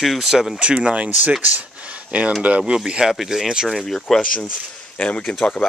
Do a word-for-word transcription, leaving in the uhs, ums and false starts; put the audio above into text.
two seven two nine six, and uh, we'll be happy to answer any of your questions, and we can talk about.